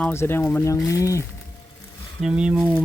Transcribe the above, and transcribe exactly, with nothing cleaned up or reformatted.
เอาแสดงว่ามันยังมี ยังมีหมู่.